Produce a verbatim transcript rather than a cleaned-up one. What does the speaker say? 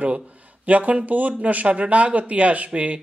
যখন পূর্ণ শরণাগতি আসবে।